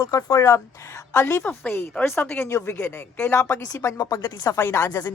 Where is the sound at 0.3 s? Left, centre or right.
Left.